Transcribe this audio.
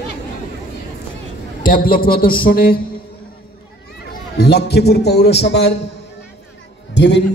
Tableau প্রদর্শনে Lakshmipur পৌরসভার বিভিন্ন।